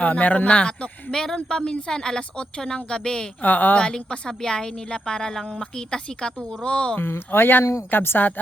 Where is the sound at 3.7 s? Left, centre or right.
Centre.